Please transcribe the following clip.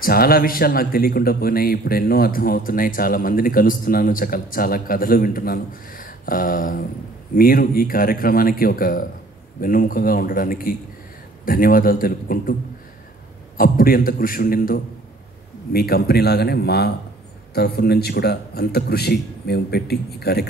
చాలా విషయాలు నాకు తెలియకుండా పోయినాయి, ఇప్పుడు ఎన్నో అర్థం అవుతున్నాయి. చాలా మందిని కలుస్తున్నాను, చాలా కథలు వింటున్నాను. మీరు ఈ కార్యక్రమానికి ఒక వెన్నుముకగా ఉండడానికి ధన్యవాదాలు తెలుపుకుంటూ, అప్పుడు ఎంత కృషి ఉండిందో మీ కంపెనీ లాగానే మా తరఫు నుంచి కూడా అంత కృషి మేము పెట్టి ఈ కార్యక్రమం.